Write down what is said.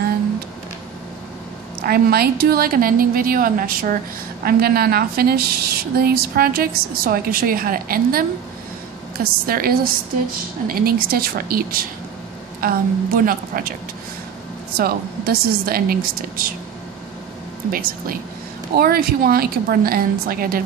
And I might do like an ending video, I'm not sure. I'm gonna not finish these projects so I can show you how to end them, because there is a stitch, an ending stitch for each Bunoka project. So this is the ending stitch, basically. Or if you want, you can burn the ends like I did.